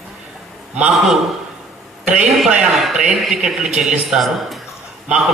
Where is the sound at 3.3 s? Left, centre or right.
Centre.